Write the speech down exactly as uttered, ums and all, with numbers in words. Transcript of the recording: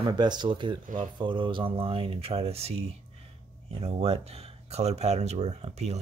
My best to look at a lot of photos online and try to see, you know, what color patterns were appealing.